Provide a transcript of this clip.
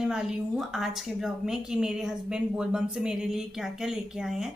वाली हूँ आज के ब्लॉग में कि मेरे हस्बैंड बोलबम से मेरे लिए क्या क्या लेके आए हैं।